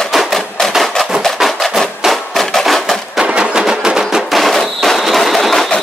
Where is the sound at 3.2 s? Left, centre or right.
Centre.